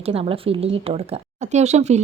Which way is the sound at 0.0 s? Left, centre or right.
Right.